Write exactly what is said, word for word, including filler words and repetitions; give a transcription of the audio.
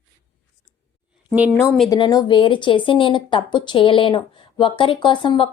నిన్ను మిథునను వేరు చేసి నేను తప్పు చేయలేను. ఒకరి కోసం.